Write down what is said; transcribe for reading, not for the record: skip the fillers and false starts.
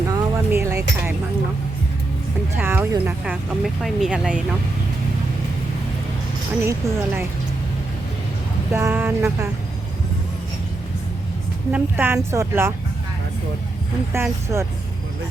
เนาะว่ามีอะไรขายบ้างเนาะ มันเช้าอยู่นะคะ ก็ไม่ค่อยมีอะไรเนาะ อันนี้คืออะไร ตาลนะคะ น้ำตาลสดเหรอ น้ำตาลสด